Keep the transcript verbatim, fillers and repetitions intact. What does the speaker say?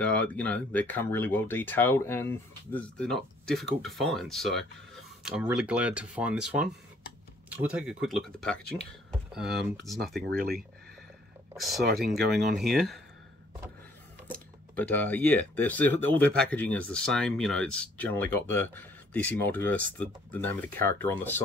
Uh, you know, they come really well detailed and they're not difficult to find. So I'm really glad to find this one. We'll take a quick look at the packaging. Um, there's nothing really exciting going on here. But uh, yeah, all their packaging is the same. You know, it's generally got the D C Multiverse, the, the name of the character on the side.